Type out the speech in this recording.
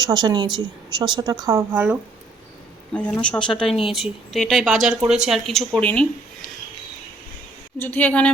শশা নিয়েছি, শশাটা খাওয়া ভালো, ওই জন্য শশাটাই নিয়েছি। তো এটাই বাজার করেছি, আর কিছু করিনি। যদি এখানে।